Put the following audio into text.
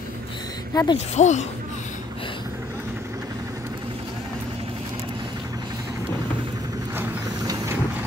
Happened fall.